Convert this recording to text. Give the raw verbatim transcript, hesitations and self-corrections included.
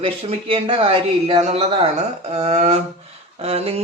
വിഷമിക്കേണ്ട കാര്യമില്ല എന്നുള്ളതാണ്. നിങ്ങൾ.